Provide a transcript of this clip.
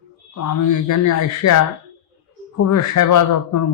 তো আমি এখানে আইসা খুবই সেবা যত্ন।